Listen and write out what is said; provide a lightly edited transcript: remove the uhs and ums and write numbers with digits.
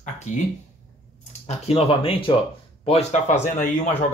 Aqui novamente, ó, pode estar fazendo aí uma jogada.